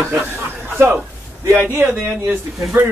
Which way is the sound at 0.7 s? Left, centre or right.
Right.